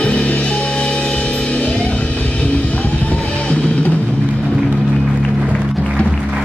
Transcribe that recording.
(no speech)